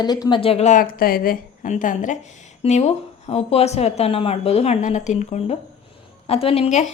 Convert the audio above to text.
ತುಂಬ ಜಗಳ ಆಗ್ತಾಯಿದೆ ಅಂತ ಅಂದರೆ ನೀವು ಉಪವಾಸ ವ್ರತವನ್ನು ಮಾಡ್ಬೋದು ಹಣ್ಣನ್ನು ತಿಂದ್ಕೊಂಡು. ಅಥವಾ ನಿಮಗೆ.